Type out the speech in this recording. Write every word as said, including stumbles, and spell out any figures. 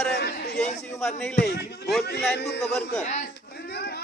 है तो यहीं से यूं मार नहीं लेगी, बॉल की लाइन को कवर कर।